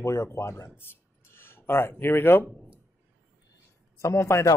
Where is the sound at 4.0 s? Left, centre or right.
Left.